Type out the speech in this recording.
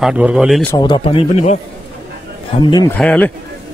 हाटघरको अलिअलि सौदा पानी पनि भयो, फम्बी पनि खाइहालेँ।